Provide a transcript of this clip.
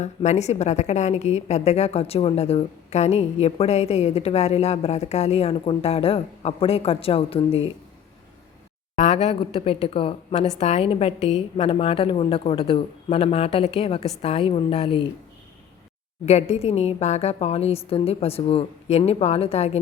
మనిషి బ్రతకడానికి పెద్దగా ఖర్చు ఉండదు. కానీ ఎప్పుడైతే ఎదుటివారిలా బ్రతకాలి అనుకుంటాడో అప్పుడే ఖర్చు అవుతుంది. బాగా గుర్తుపెట్టుకో, మన స్థాయిని బట్టి మన మాటలు ఉండకూడదు. మన మాటలకే ఒక స్థాయి ఉండాలి. గడ్డి తిని బాగా పాలు ఇస్తుంది పశువు. ఎన్ని పాలు తాగినా.